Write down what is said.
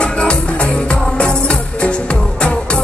Go,